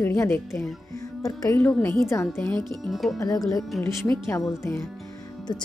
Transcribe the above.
सीढ़ियाँ देखते हैं, पर कई लोग नहीं जानते हैं कि इनको अलग अलग इंग्लिश में क्या बोलते हैं। तो।